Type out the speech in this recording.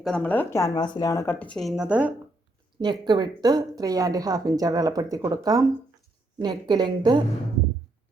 നമ്മൾ ക്യാൻവാസിലാണ് കട്ട് ചെയ്യുന്നത്. Neck width 3.5 inch അടയാളപ്പെടുത്തി കൊടുക്കാം. Neck length.